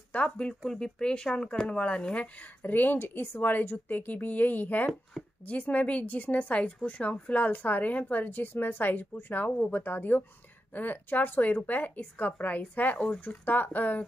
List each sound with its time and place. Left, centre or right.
0.1 s a woman's voice: left
0.7 s speech: centre
2.6 s a woman's voice: left
5.2 s speech: centre
5.5 s a woman's voice: left